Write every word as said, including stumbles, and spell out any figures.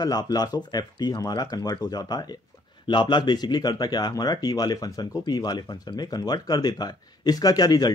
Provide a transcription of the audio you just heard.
Laplace of F T हमारा convert हो जाता है। लाप्लास बेसिकली करता क्या है, हमारा टी वाले फंक्शन को पी वाले फंक्शन में कन्वर्ट कर देता है। इसका क्या रिजल्ट।